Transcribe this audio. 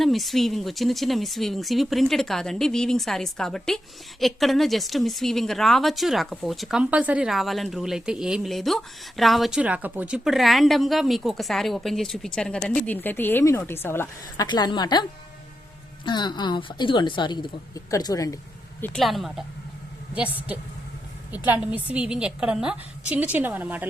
Miss weaving, చిన్న చిన్న miss వీవింగ్స్. ఇవి ప్రింటెడ్ కాదండి, వీవింగ్ శారీస్ కాబట్టి ఎక్కడన్నా just miss weaving రావచ్చు, రాకపోవచ్చు. కంపల్సరీ రావాలని రూల్ అయితే ఏమి లేదు, రావచ్చు, రాకపోవచ్చు. ఇప్పుడు ర్యాండమ్ గా మీకు ఒక శారీ ఓపెన్ చేసి చూపించాను కదండి, దీనికైతే ఏమి నోటీస్ అవ్వాల అట్లా అనమాట. ఇదిగోండి, సారీ, ఇదిగో ఇక్కడ చూడండి, ఇట్లా అనమాట. జస్ట్ ఇట్లాంటి మిస్ వీవింగ్ ఎక్కడన్నా చిన్న చిన్నవి అనమాట.